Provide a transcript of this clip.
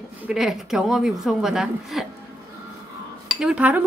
그래, 경험이 무서운 거다. 근데 우리 바로.